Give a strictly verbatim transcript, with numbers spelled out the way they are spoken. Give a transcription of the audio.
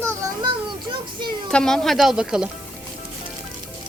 Alalım, ben bunu çok seviyorum. Tamam, hadi al bakalım.